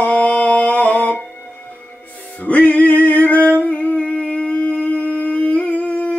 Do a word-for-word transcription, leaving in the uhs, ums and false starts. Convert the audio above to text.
睡蓮。